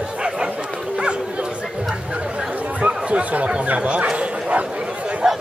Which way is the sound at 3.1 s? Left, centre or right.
Right.